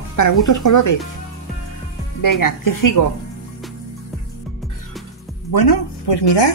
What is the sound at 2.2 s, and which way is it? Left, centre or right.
Speech, left.